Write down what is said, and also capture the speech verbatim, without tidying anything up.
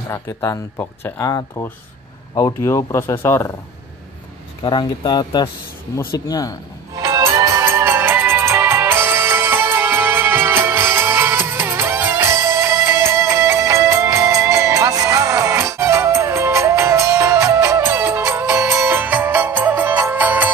Rakitan box C A terus audio prosesor. Sekarang kita tes musiknya.